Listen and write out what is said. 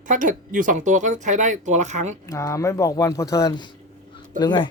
ถ้าเกิดอยู่สองตัวก็ใช้ได้ตัวละครั้ง ไม่บอก once per turn หรือไง